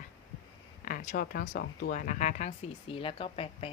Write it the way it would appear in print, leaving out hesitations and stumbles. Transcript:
ชอบทั้ง 2 ตัวนะคะ ทั้ง 44 แล้วก็ 88